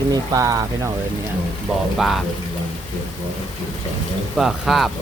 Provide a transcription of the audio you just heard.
มีปลาพี่น้องเอ๋ยเนี่ย บ่อปลา ปลาคาร์ฟ